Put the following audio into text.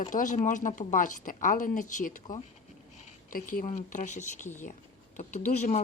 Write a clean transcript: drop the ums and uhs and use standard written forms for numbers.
Теж можна побачити, але не чітко. Такі воно трошечки є. Тобто дуже